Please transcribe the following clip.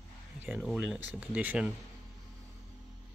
Again, all in excellent condition.